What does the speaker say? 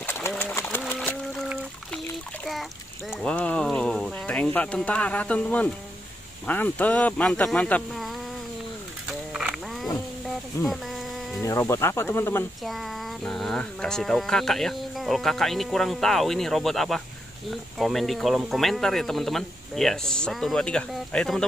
Berburu kita. Wow, tank bak tentara teman-teman. Mantap, mantap, mantap. Ini robot apa teman-teman? Nah, kasih tahu kakak ya. Kalau kakak ini kurang tahu ini robot apa. Komen di kolom komentar ya teman-teman. Yes, 1, 2, 3. Ayo teman-teman.